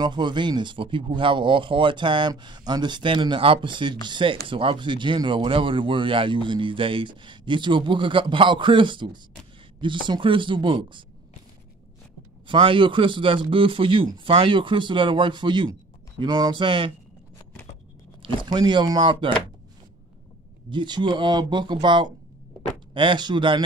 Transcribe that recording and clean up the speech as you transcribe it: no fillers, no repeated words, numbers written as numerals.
Or for Venus, for people who have a hard time understanding the opposite sex or opposite gender or whatever the word y'all using these days. Get you a book about crystals. Get you some crystal books. Find you a crystal that's good for you. Find you a crystal that'll work for you. You know what I'm saying? There's plenty of them out there. Get you a book about astral dynamics.